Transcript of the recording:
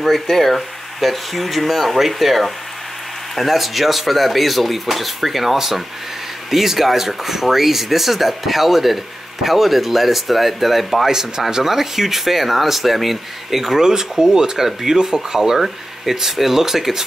Right there, that huge amount right there. And that's just for that basil leaf, which is freaking awesome. These guys are crazy. This is that pelleted lettuce that I buy sometimes. I'm not a huge fan, honestly. I mean, it grows cool. It's got a beautiful color. It looks like it's